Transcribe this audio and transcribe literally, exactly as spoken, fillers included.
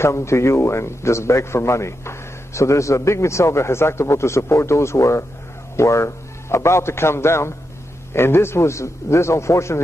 Come to you and just beg for money. So there's a big mitzvah v'chazakta to support those who are who are about to come down. And this was, this unfortunately.